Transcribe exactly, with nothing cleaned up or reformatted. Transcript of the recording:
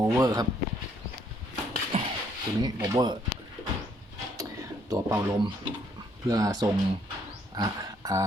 Blower ครับ ตัวนี้ blower ตัวเป่าลม เพื่อส่ง อ่าอ่า